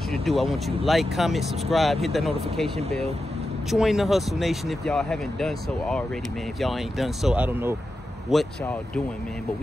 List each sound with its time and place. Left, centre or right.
0.1 s speech: centre
3.7 s speech: centre